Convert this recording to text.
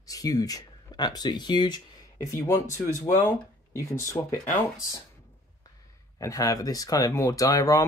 It's huge, absolutely huge. If you want to as well, you can swap it out and have this kind of more diorama.